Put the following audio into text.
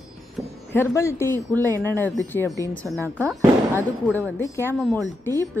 Herbal டீக்குள்ளே என்னென்ன இருந்துச்சு அப்படின்னு சொன்னாக்கா, அது கூட வந்து கேமமோல் டீ.